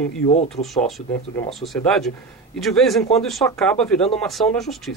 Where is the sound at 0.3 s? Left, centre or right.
Left.